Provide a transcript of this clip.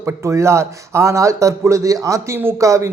பட்டுள்ளார். ஆனால் தற்பொழுது அதிமுகவின்.